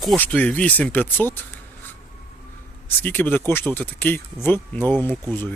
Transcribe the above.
Коштує 8500. Скільки буде коштувати такий в новому кузові?